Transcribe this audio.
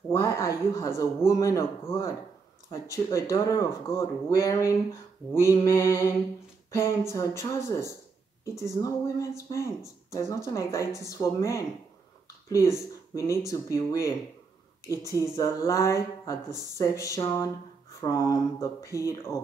Why are you, as a woman of God, a daughter of God, wearing women pants or trousers? It is not women's pants. There's nothing like that. It is for men. Please, we need to beware. It is a lie, a deception from the pit of